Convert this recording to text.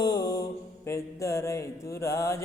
పెద్ద రైతు రాజ.